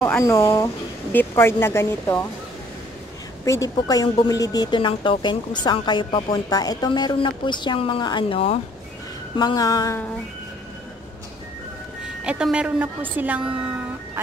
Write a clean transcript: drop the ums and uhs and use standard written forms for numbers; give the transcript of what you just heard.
Ano, beep card na ganito. Pwede po kayong bumili dito ng token kung saan kayo papunta. Ito meron na po siyang mga ano, ito meron na po silang.